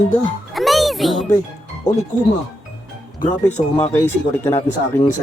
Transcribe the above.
Amazing! Grabe. Onikuma. Grabe. So mga ka-AC, i-connect na natin sa aking